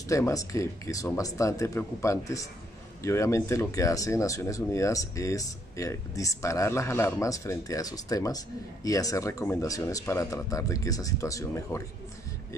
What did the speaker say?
Temas que son bastante preocupantes y obviamente lo que hace Naciones Unidas es disparar las alarmas frente a esos temas y hacer recomendaciones para tratar de que esa situación mejore.